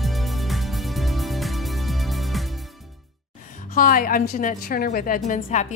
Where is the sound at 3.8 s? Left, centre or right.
Left.